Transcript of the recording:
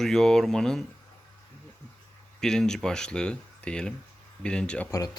Yoğurmanın birinci başlığı diyelim. Birinci aparatı.